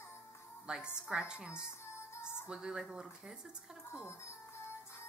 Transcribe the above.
Like scratchy and squiggly like the little kids. It's kind of cool.